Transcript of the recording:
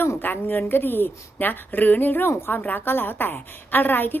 ของการเงินก็ดีนะหรือในเรื่องของความรักก็แล้วแต่อะไรที่